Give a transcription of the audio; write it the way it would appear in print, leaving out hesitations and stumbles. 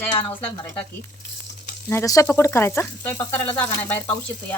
आणावंच लागणार आहे टाकी. नाही तर स्वयंपाक कुठं करायचा? स्वयंपाक करायला जागा नाही, बाहेर पाऊस येतोय.